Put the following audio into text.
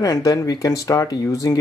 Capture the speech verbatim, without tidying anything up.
And then we can start using.